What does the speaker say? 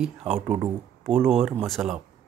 How to do pullover muscle up.